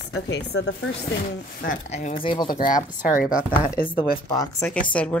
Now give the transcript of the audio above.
Okay, so the first thing that I was able to grab, sorry about that, is the Whiff Box. Like I said, we're